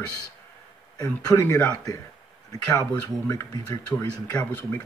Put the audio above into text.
And putting it out there. The Cowboys will be victorious, and the Cowboys will make